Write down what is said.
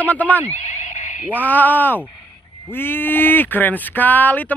Teman-teman. Wow. Wih, keren sekali.